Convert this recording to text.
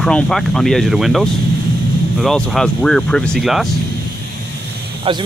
Chromepak on the edge of the windows. It also has rear privacy glass. As we